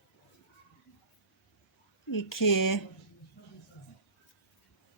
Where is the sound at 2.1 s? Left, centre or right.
Left.